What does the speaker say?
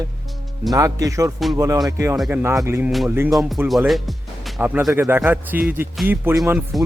নাগ কেশর ফুল বলে অনেকে, অনেকে নাগ লিঙ্গম ফুল বলে। আপনাদেরকে দেখাচ্ছি যে কি পরিমাণ ফুল।